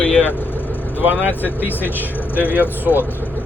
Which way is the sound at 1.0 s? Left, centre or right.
Right.